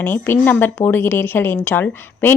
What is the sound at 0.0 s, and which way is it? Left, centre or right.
Speech, left.